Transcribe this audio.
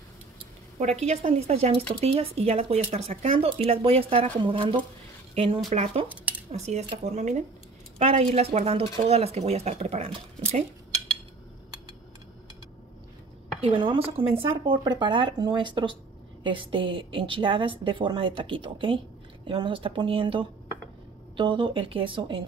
Por aquí ya están listas ya mis tortillas y ya las voy a estar sacando y las voy a estar acomodando en un plato, así de esta forma, miren, para irlas guardando todas las que voy a estar preparando, ¿ok? Y bueno, vamos a comenzar por preparar nuestros enchiladas de forma de taquito, ¿ok? Le vamos a estar poniendo todo el queso.